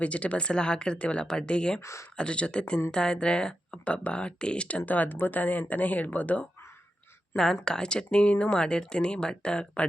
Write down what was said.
Vegetables ಎಲ್ಲ ಹಾಕಿರ್ತೀವಲ್ಲ ಪಡ್ಡಿಗೆ, ಅದ್ರ ಜೊತೆ ತಿಂತಾಯಿದ್ರೆ ಅಬ್ಬಬ್ಬಾ, ಟೇಸ್ಟ್ ಅಂತೂ ಅದ್ಭುತನೇ ಅಂತಲೇ ಹೇಳ್ಬೋದು. ನಾನು ಕಾಯಿ ಚಟ್ನಿನೂ ಮಾಡಿರ್ತೀನಿ, ಬಟ್.